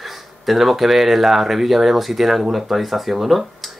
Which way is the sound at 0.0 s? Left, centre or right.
Centre.